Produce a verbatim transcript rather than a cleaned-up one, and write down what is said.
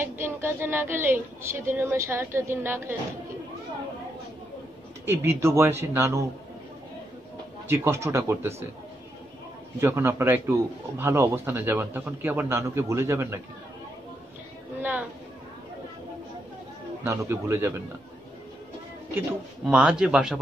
একদিন কাজে না গেলেই সেদিন আমরা সারাটা দিন না খেয়ে থাকি। এই বৃদ্ধ বয়সে নানু যে কষ্টটা করতেছে, যখন আপনারা একটু ভালো অবস্থানে যাবেন তখন কি আবার নানুকে ভুলে যাবেন নাকি? না, নানুকে ভুলে যাবেন না। কিন্তু মা যে বাসা।